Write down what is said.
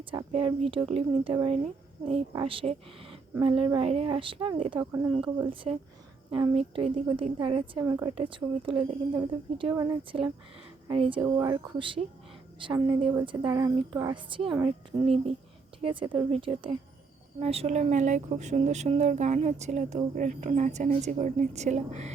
চাপে আর video clip নিতে পারিনি। এই পাশে মেলার বাইরে আসলাম, দিয়ে তখন আমাকে বলছে আমি একটু এদিক ওদিক দাঁড়াচ্ছি, আমার কয়েকটা ছবি তুলে দে, কিন্তু আমি তো ভিডিও বানাচ্ছিলাম। আর এই যে ও আর খুশি সামনে দিয়ে বলছে দাঁড়া আমি একটু আসছি, আমার একটু নিবি, ঠিক আছে, তোর ভিডিওতে। আসলে মেলায় খুব সুন্দর সুন্দর গান হচ্ছিলো, তো ওরা একটু নাচানাচি করে নিচ্ছিলো।